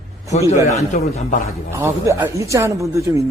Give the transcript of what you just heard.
그것도 안쪽으로 잔발하지. 아, 근데 일자 하는 분도 좀 있.